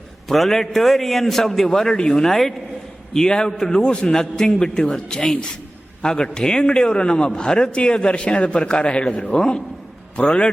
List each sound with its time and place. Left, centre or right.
0.3 s a man's voice: centre; by 10.5 s left